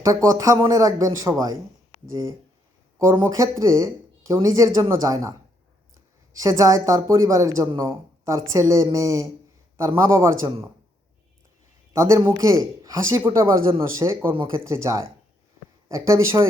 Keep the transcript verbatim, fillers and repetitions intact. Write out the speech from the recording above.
একটা কথা মনে রাখবেন সবাই, যে কর্মক্ষেত্রে কেউ নিজের জন্য যায় না, সে যায় তার পরিবারের জন্য, তার ছেলে মেয়ে, তার মা বাবার জন্য, তাদের মুখে হাসি ফোটাবার জন্য সে কর্মক্ষেত্রে যায়। একটা বিষয়।